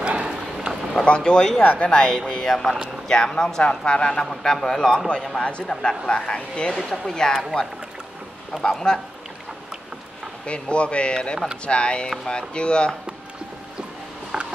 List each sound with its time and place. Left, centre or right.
0.0 s a sound: centre
1.0 s a man's voice: centre
1.6 s a woman's voice: left
1.9 s a man's voice: centre
4.1 s a man's voice: centre
8.6 s a man's voice: centre
10.4 s speech: left
14.3 s a sound: centre